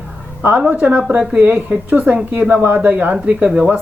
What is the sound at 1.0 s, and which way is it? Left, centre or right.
Speech, centre.